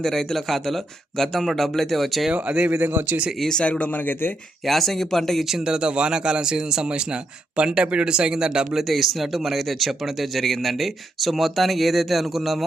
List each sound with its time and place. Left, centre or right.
0.0 s speech: centre
2.3 s speech: right
2.6 s a man's voice: right
3.6 s speech: left
4.6 s speech: centre
5.6 s a man's voice: right
8.9 s speech: centre